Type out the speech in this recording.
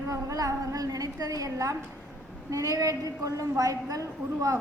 அவர்கள் அவர்கள் நினைத்ததையெல்லாம் நிறைவேற்றிக் கொள்ளும் வாய்ப்புகள் உருவாகும்.